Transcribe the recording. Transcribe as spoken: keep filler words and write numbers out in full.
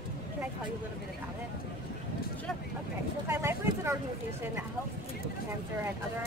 Can I tell you a little bit about it? Sure. Okay, so Chai Lifeline is an organization that helps kids with cancer and other